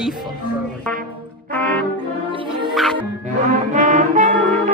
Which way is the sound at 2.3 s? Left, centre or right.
Centre.